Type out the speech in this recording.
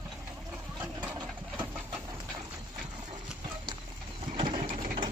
(no speech)